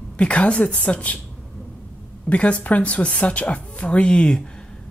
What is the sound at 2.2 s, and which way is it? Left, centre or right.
Speech, left.